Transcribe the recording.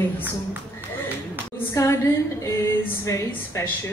So, Rose Garden is very special.